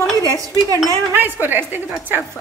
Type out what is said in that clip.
Mummy rest भी करना है। हाँ, इसको रेस्ट देंगे तो अच्छा।